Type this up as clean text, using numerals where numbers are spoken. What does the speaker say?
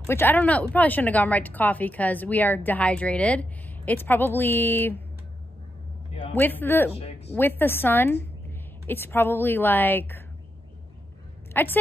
Which I don't know, we probably shouldn't have gone right to coffee because we are dehydrated. It's probably, Yeah, with the sun, it's probably like, I'd say